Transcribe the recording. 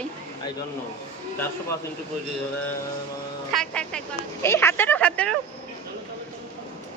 I don't know. 405 into থাক থাক থাক, এই হাতেরও হাতেরও।